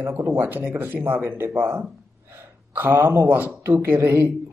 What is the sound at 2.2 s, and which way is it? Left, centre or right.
Gasp, right.